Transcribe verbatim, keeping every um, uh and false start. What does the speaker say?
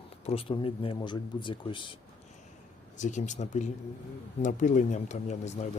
Просто мідні можуть бути з якоюсь з якимсь напил... напиленням, там, я не знаю.